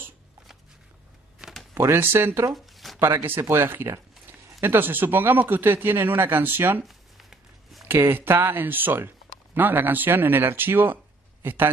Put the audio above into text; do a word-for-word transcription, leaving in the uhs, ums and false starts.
Por el centro para que se pueda girar. Entonces, supongamos que ustedes tienen una canción que está en sol, ¿no? La canción en el archivo está en